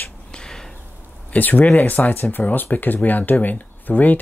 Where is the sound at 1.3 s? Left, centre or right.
Left.